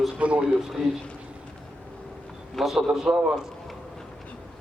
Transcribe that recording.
Спиною стоїть наша держава.